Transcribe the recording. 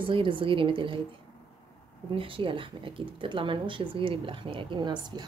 صغيرة صغيرة مثل هيدي، وبنحشيها لحمة، أكيد بتطلع منقوشة صغيرة بلحمة، أكيد الناس.